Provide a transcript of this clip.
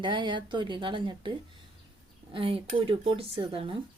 ആ തൊലി കളഞ്ഞിട്ട് കുരു പൊടിച്ചതാണ്.